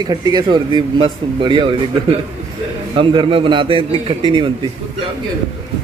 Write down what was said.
खट्टी कैसे हो रही थी? मस्त बढ़िया हो रही थी एकदम। हम घर में बनाते हैं, इतनी खट्टी नहीं बनती।